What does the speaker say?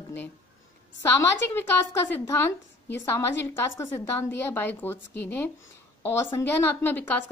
ने। सामाजिक विकास का सिद्धांत, ये सामाजिक विकास का सिद्धांत दिया है वाइगोत्स्की ने। और संज्ञानात्मक विकास का